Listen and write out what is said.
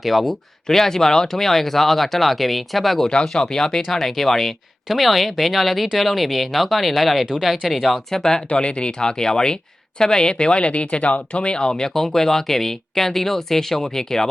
ခဲ့ပါဘူး။ဒုတိယအချီမှာတော့ထွန်းမင်းအောင်ရဲ့ကစားအားကတက်လာခဲ့ပြီးချက်ပတ်ကိုတောက်လျှောက်ဖိအားပေးထားနိုင်ခဲ့ပါတယ်။ထွန်းမင်းအောင်ရဲ့ဘယ်ညာလက်သီးတွဲလုံးနေပြီးနောက်ကနေလိုက်လာတဲ့ဒူးတိုက်ချက်တွေကြောင့်ချက်ပတ်အတော်လေးသတိထားခဲ့ရပါတယ်။ချက်ပတ်ရဲ့ဘယ်ဝိုက်လက်သီးချက်ကြောင့်ထွန်းမင်းအောင်မျက်ခုံးကွဲသွားခဲ့ပြီးကန်တီလို့ဆေးရှုံးမဖြစ်ခဲ့တာပါ။